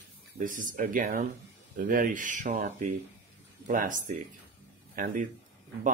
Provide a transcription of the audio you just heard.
This is again a very sharpy plastic, and it